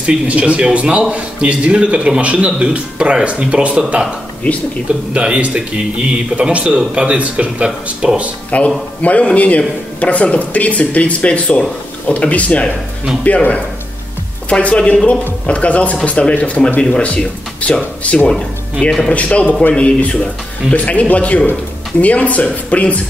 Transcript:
Действительно, сейчас я узнал, есть дилеры, которые машины отдают в прайс, не просто так. Есть такие? Да, есть такие. И потому что падает, скажем так, спрос. А вот мое мнение, процентов 30, 35, 40. Вот объясняю. Ну. Первое. Volkswagen Group отказался поставлять автомобили в Россию. Все, сегодня. Я это прочитал, буквально едя сюда. То есть они блокируют. Немцы, в принципе,